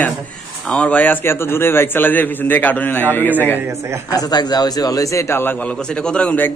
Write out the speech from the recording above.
আমার ভাই আজকে এত জোরে বাইক চালায় যে পিছন দিয়ে কার্টুনই নাই হয়ে গেছে। আচ্ছা থাক, যা হয়েছে ভালো হয়েছে, এটা আল্লাহ ভালো করছে। এটা কত রকম?